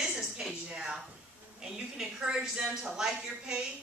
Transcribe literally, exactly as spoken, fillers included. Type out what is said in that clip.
Business page now, and you can encourage them to like your page.